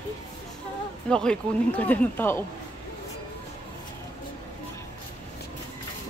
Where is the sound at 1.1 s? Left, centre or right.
Centre.